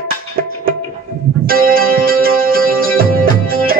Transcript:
(no speech)